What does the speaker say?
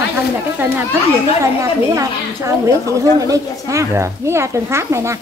Thân là cái tên phóng duyệt cái tên của Nguyễn Thị Hương này đi ha, với Trường Pháp này nè.